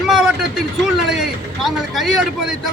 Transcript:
மாவட்டத்தின் சூழ்நிலையை நாங்கள் கையெடுப்பதை.